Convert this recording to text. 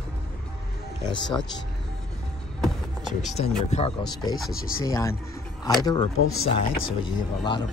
As such, to extend your cargo space, as you see on either or both sides, so you have a lot of